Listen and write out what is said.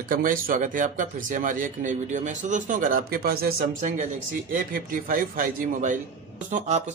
Welcome guys, स्वागत है आपका फिर से हमारी एक नई वीडियो में। सो दोस्तों, अगर आपके पास है Samsung Galaxy A55 5G mobile, दोस्तों आप।